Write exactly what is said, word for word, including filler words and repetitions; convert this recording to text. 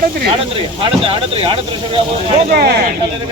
આડત્રીસ, આડત્રીસ, આડત્રીસ, આડત્રીસ રૂપિયા.